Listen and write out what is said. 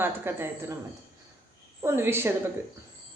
ಮಾತುಕತೆ ಆಯಿತು ನಮ್ಮದು ಒಂದು ವಿಷಯದ ಬಗ್ಗೆ.